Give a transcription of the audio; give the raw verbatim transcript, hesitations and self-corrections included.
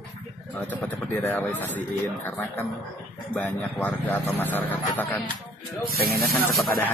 Cepat-cepat direalisasiin karena kan banyak warga atau masyarakat kita kan pengennya kan cepat ada.